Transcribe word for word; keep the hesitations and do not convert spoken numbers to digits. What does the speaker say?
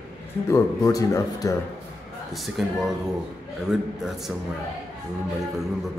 I think they were brought in after the Second World War. I read that somewhere. I remember, if I remember.